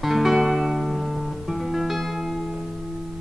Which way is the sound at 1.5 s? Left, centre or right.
Centre.